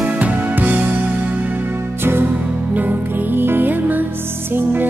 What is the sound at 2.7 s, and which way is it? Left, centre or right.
Music, right.